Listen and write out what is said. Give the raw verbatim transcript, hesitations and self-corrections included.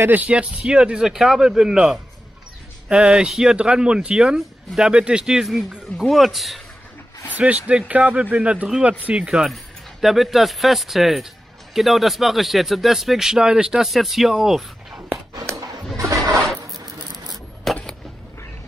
Werde ich jetzt hier diese Kabelbinder äh, hier dran montieren, damit ich diesen Gurt zwischen den Kabelbinder drüber ziehen kann, damit das festhält. Genau das mache ich jetzt und deswegen schneide ich das jetzt hier auf.